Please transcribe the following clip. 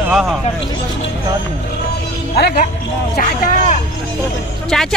हाँ। अरे चाचा। चाचा।